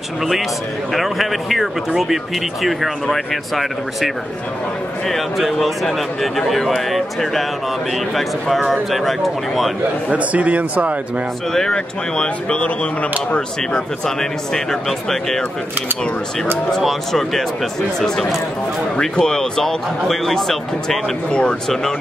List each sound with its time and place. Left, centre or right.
0.9 s a man's voice: centre
10.0 s a man's voice: right
11.5 s speech: centre
13.3 s speech: centre
17.1 s a man's voice: centre
18.9 s speech: centre
21.3 s speech: centre